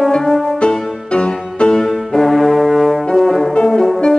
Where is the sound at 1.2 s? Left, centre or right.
Left.